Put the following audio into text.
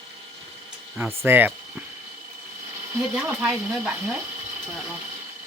เอาแซ่บ เฮ็ดหยังละไผนี่เฮ้ย บัดเฮ้ย